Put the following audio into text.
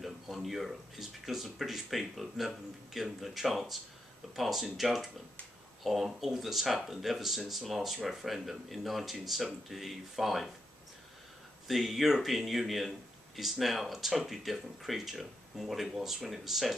On Europe is because the British people have never been given a chance of passing judgment on all that's happened ever since the last referendum in 1975. The European Union is now a totally different creature from what it was when it was set.